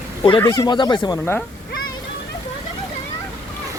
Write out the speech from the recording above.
ওটা বেশি মজা পাইছে মনে না?